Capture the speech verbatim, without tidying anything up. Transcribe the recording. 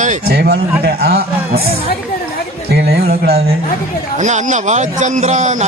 ஜெயபாலன் கிட்ட ஆ கீழேயும் விழக்கூடாது. அண்ணா அண்ணா பாலச்சந்திரன்.